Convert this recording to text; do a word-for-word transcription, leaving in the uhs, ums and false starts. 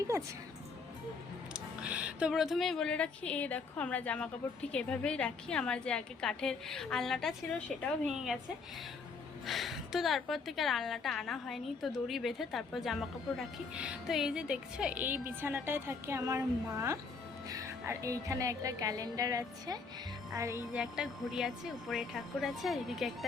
ঠিক আছে। তো প্রথমেই বলে রাখি, এই দেখো আমরা জামা কাপড় ঠিক এভাবেই রাখি। আমার যে আগে কাঠের আলনাটা ছিল সেটাও ভেঙে গেছে, তো তারপর থেকে আর আলনাটা আনা হয়নি, তো দড়ি বেঁধে তারপর জামা কাপড় রাখি। তো এই যে দেখছো, এই বিছানাটায় থাকে আমার মা, আর এইখানে একটা ক্যালেন্ডার আছে, আর এই যে একটা ঘড়ি আছে, উপরে ঠাকুর আছে, আর এদিকে একটা।